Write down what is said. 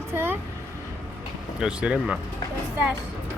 Göstereyim mi? Göster.